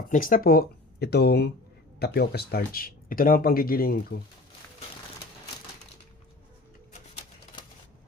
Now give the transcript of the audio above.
Next na po, itong tapioca starch. Ito naman pang gigilingin ko.